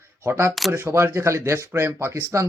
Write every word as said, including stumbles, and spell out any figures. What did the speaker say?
হঠাৎ করে সবার যে খালি দেশপ্রেম, পাকিস্তান।